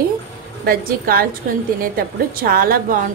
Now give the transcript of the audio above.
బజ్జీ కాల్చుకొని తినేటప్పుడు చాలా బాగుంటుంది.